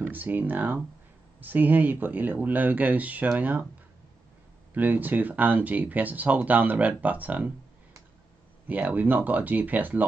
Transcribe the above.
See now. See here, you've got your little logos showing up. Bluetooth and GPS. Let's hold down the red button. Yeah, we've not got a GPS lock.